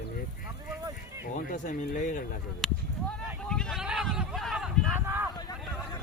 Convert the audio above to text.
ওখান তো সেমির লাগি খেলতাছে।